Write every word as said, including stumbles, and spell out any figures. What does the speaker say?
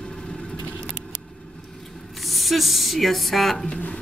寿司屋さん。